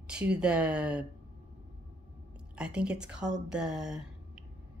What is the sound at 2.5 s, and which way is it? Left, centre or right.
Speech, centre.